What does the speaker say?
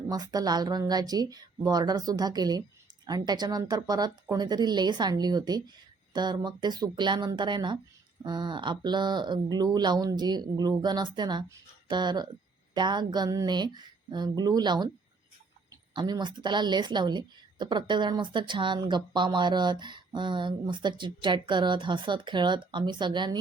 मस्त लाल रंगाची बॉर्डरसुद्धा केली. आणि त्याच्यानंतर परत कोणीतरी लेस आणली होती, तर मग ते सुकल्यानंतर आहे ना, आपलं ग्लू लावून, जी ग्लू गन असते ना, तर त्या गनने ग्लू लावून आम्ही मस्त त्याला लेस लावली. तर प्रत्येकजण मस्त छान गप्पा मारत, मस्त चिटचॅट करत, हसत खेळत आम्ही सगळ्यांनी.